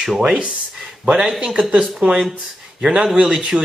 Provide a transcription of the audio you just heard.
Choice. But I think at this point, you're not really choosing.